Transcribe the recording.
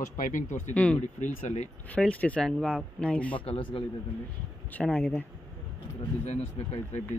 Piping ತೋರಿಸ್ತಿದ್ದೀವಿ ನೋಡಿ, frills ಅಲ್ಲಿ. Frills design, wow, nice. ತುಂಬಾ ಕಲರ್ಸ್ ಗಳಿದೆ ಇದರಲ್ಲಿ. ಚೆನ್ನಾಗಿದೆ. ಈ ಥರ ಡಿಸೈನರ್ಸ್ ಬೇಕಾ, ಈ ಟೈಪ್.